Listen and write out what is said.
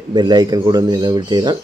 Bell icon കൂടെ ഒന്ന് enable ചെയ്താൽ.